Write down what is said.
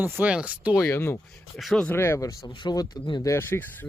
Фенг стоїть, ну, що з реверсом, що от, ні, DHX.